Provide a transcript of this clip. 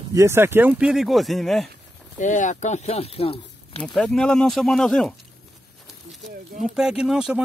E esse aqui é um perigosinho, né? É, a cansanção. Não pegue nela não, seu Manelzinho. Não pegue não, seu Manelzinho.